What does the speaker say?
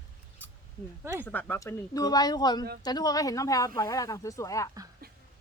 สะบัดบ๊อบเป็นหนึ่ง ดูไว้ทุกคนแต่ทุกคนก็เห็นน้องแพรปล่อยแล้วต่างสวยๆอ่ะ